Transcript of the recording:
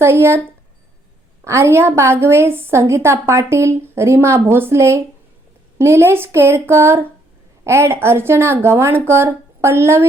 Syed, Arya Bagwe, Sangeeta Patil, Reema Bhosale, Nilesh Kerkar, add Archana Gavankar, Pallavi.